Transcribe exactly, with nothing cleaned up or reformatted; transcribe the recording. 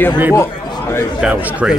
What? That was crazy.